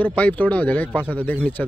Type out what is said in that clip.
Pipe चौड़ा हो जाएगा एक पास आता, देख नीचे।